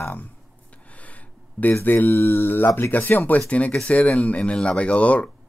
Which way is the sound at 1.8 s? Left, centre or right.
Left.